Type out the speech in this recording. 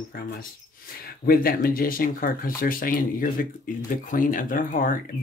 From us with that Magician card, because they're saying you're the queen of their heart.